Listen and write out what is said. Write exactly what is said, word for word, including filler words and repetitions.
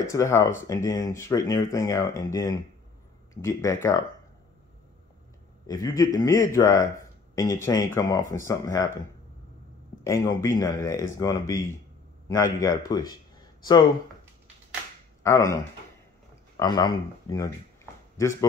To the house and then straighten everything out and then get back out. If you get the mid drive and your chain come off and something happen, ain't gonna be none of that. It's gonna be, now you gotta push. So I don't know. I'm, I'm you know, this.